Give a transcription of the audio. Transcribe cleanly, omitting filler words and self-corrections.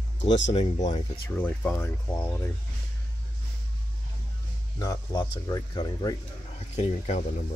Glistening blank, it's really fine quality. Not lots of great cutting. Great, I can't even count the number.